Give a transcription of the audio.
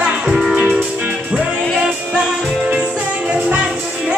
Bring it back, sing it back to me.